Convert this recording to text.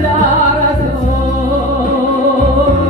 따라서.